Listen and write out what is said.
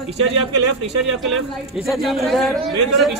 ईशा जी आपके लेफ्ट, ईशा जी आपके लेफ्ट, ईशा जी इधर। मेरी तरफ।